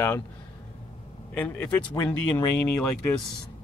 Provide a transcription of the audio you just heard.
Down. And if it's windy and rainy like this,